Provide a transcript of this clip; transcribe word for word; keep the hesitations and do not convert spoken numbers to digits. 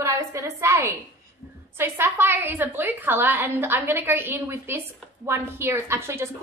What I was gonna say. So Sapphire is a blue color, and I'm gonna go in with this one here. It's actually just